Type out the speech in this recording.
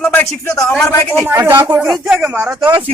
Bike શીખશો તો અમાર બાઈક નહીં. આ કોકરી જ છે કે મારે તો.